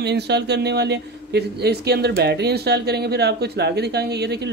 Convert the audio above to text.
Install करने वाले हैं, फिर इसके अंदर बैटरी इंस्टॉल करेंगे, फिर आपको चला के दिखाएंगे। ये देखिए।